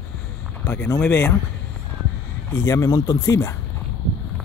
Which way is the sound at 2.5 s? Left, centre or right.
Centre.